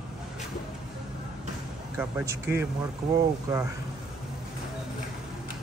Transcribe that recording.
Кабачки, морковка.